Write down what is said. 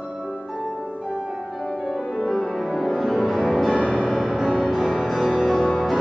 (no speech)